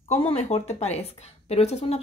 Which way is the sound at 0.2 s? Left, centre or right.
Left.